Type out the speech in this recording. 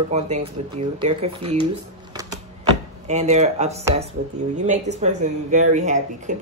Work on things with you. They're confused and they're obsessed with you. You make this person very happy. Could